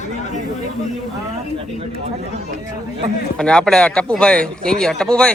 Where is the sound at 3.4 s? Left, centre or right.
Centre.